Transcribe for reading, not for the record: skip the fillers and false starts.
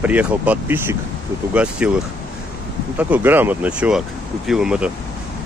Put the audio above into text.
Приехал подписчик, тут угостил их. Ну, такой грамотный чувак. Купил им это.